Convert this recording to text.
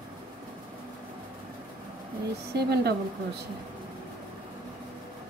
এই 7 double crochet.